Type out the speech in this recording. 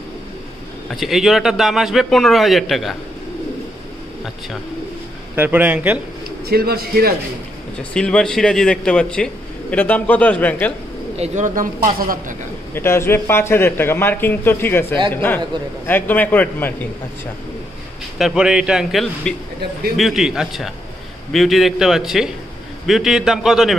আচ্ছা, এই জোড়াটার দাম আসবে 15,000 টাকা। আচ্ছা, তারপরে আঙ্কেল? সিলভার সিরাজি। আচ্ছা, সিলভার সিরাজি দেখতে পাচ্ছি, এটার দাম কত আসবে আঙ্কেল? এই জোড়ার দাম 5,000 টাকা। এটা আসবে 5,000 টাকা। মার্কিং তো ঠিক আছে আঙ্কেল, না? একদম অ্যাকুরেট মার্কিং। আচ্ছা, তারপরে এটা আঙ্কেল? বিউটি। আচ্ছা, বিউটি দেখতে পাচ্ছি, বিউটির দাম কত নেবেন?